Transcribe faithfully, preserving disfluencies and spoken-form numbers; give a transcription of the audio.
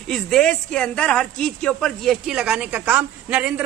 इस देश के अंदर हर चीज के ऊपर G S T लगाने का काम नरेंद्र।